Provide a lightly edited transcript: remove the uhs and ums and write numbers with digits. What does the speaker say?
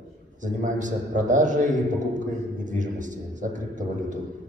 Занимаемся продажей и покупкой недвижимости за криптовалюту.